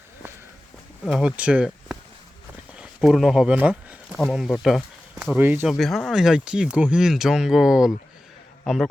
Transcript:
হচ্ছে পূর্ণ হবে না, আনন্দটা রয়ে যাবে। হাই হাই, কি গহীন জঙ্গল। আমরা।